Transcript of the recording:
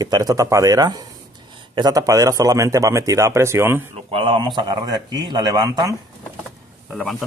Quitar esta tapadera. Esta tapadera solamente va metida a presión, lo cual la vamos a agarrar de aquí, la levantan. La levantan.